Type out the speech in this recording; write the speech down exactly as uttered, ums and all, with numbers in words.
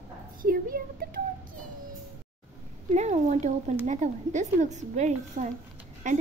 Here we have the donkey. Now I want to open another one. This looks very fun. And